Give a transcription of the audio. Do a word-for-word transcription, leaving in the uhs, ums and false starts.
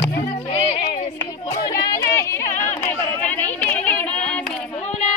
ए।